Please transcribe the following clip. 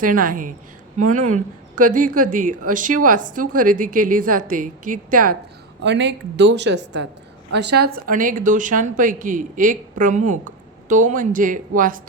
नाही. म्हणून कधीकधी अशी वास्तू खरेदी केली जाते की त्यात अनेक दोष असतात. अशाच अनेक दोषांपैकी एक प्रमुख तो म्हणजे वास्तू.